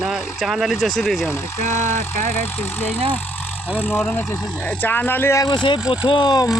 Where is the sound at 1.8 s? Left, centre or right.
Left.